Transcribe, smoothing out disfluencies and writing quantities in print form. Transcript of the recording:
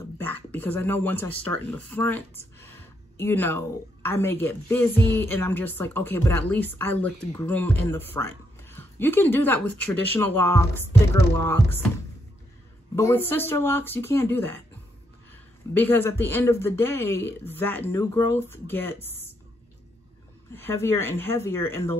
Back, because I know once I start in the front, you know, I may get busy and I'm just like, okay, but at least I looked groomed in the front. You can do that with traditional locks, thicker locks, but with Sisterlocs, you can't do that. Because at the end of the day, that new growth gets heavier and heavier, and the